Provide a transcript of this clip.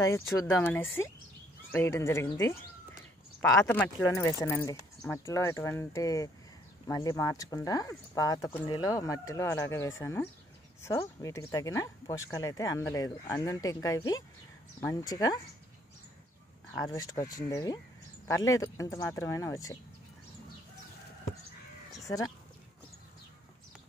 చూద్దామనేసి వేయడం జరిగింది. పాత మట్టిలోనే వేసానండి. మట్టిలో ఎటువంటి మళ్ళీ మార్చకుండా పాత కుండీలో మట్టిలో అలాగే వేసాను. సో వీటికి తగిన పోషకాలు అయితే అందలేదు. అందుంటే ఇంకా ఇవి మంచిగా హార్వెస్ట్కి వచ్చిండేవి. పర్లేదు, ఇంత మాత్రమైనా వచ్చాయి. చూసారా?